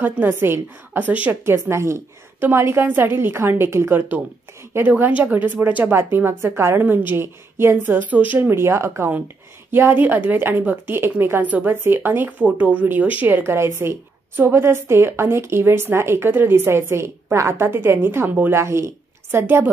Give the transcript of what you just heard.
नसेल असं शक्यच नाही. तो मालिकांसाठी लिखाण देखील करतो. या दोघांच्या घटस्फोटाच्या बातमीमागचं कारण म्हणजे यांचं social media account. याआधी अद्वैत आणि भक्ती एकमेकांसोबतचे अनेक photo, video share करायचे. सोबतच ते अनेक इव्हेंट्सना एकत्र दिसायचे, पण आता ते त्यांनी थांबवलं आहे. सध्या.